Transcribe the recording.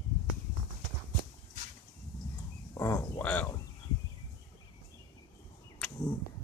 Oh, wow.